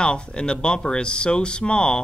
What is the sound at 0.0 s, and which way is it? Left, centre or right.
Speech, left.